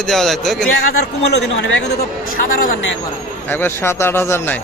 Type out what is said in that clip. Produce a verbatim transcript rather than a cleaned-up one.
দেওয়া যায় তো, কিন্তু এক হাজার কম হলো দিন, মানে কিন্তু তো সাত আট হাজার নেই একবার। একবার সাত আট হাজার নাই।